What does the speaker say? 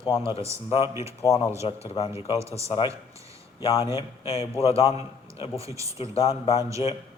Puan arasında bir puan alacaktır bence Galatasaray. Yani buradan, bu fikstürden bence.